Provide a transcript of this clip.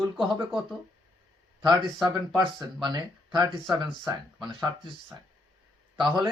শুল্ক হবে কত? 37%, মানে 37 সেন্ট, মানে 37 সেন্ট। তাহলে।